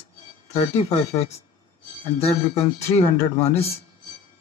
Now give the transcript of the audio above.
35x, and that becomes 300 minus